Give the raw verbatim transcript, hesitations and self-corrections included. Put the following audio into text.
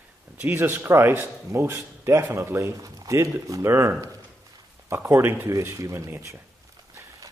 And Jesus Christ most definitely did learn according to his human nature.